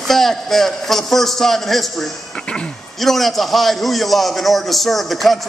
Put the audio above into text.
Fact that for the first time in history, you don't have to hide who you love in order to serve the country.